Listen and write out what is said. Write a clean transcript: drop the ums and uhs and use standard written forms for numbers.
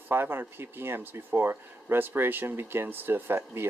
500 ppm before respiration begins to be